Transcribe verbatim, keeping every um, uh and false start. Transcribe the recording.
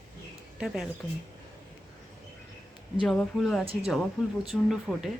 এটা ব্যালকনি। জবা ফুলও আছে, জবা ফুল প্রচণ্ড ফোটে।